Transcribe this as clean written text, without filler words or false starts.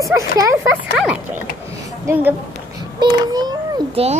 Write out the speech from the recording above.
It's my very first time actually doing a busy.